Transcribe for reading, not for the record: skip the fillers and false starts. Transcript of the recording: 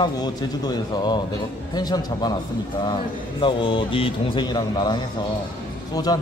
하고 제주도에서 내가 펜션 잡아놨으니까 끝나고 네 동생이랑 나랑 해서 소주 한.